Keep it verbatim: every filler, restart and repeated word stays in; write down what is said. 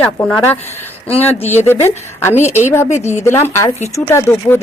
আপনারা দিয়ে দেবেন। আমি এইভাবে দিয়ে দিলাম, আর কিছুটা দেবো।